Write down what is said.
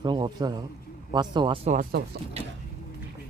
그런 거 없어요. 왔어, 왔어, 왔어, 왔어.